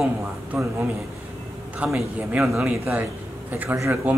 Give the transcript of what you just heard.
父母啊都是农民，他们也没有能力在城市给我。